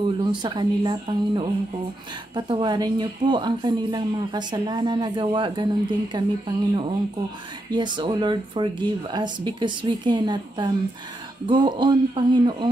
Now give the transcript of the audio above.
Tulong sa kanila, Panginoon ko. Patawarin niyo po ang kanilang mga kasalanan na gawa. Ganon din kami, Panginoon ko. Yes, O Lord, forgive us because we cannot go on, Panginoon.